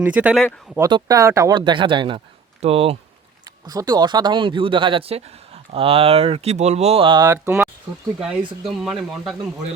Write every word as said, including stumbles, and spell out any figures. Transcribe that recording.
নিচে থাকলে অতটা টাওয়ার দেখা যায় না। তো সত্যি অসাধারণ ভিউ দেখা যাচ্ছে। আর কি বলবো, আর তোমরা সত্যি গাইস একদম মানে মনটা একদম ভরে।